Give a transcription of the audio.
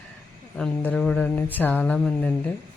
అందరూ కూడా చాలామంది అండి.